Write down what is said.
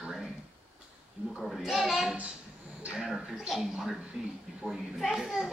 Terrain. You look over the edge and it's 10 or 1500 feet before you even hit the